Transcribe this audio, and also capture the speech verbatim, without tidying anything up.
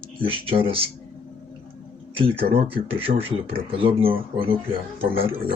І через кілька років, прийшовши до преподобного Онуфрія, помер у нього.